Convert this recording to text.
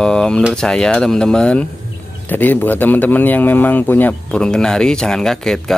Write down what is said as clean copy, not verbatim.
Menurut saya teman-teman, jadi buat teman-teman yang memang punya burung kenari jangan kaget.